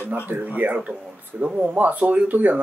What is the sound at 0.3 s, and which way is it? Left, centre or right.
Speech, right.